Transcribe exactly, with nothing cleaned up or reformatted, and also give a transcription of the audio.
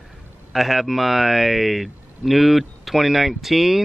I have my new twenty nineteen.